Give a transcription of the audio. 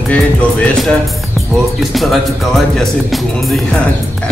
जो वेस्ट है वो इस तरह चिपका हुआ है जैसे गूंद या।